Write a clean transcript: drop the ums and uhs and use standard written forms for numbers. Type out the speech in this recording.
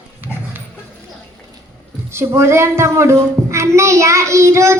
శుభోదయం తమ్ముడు. అన్నయ్య, ఈరోజు.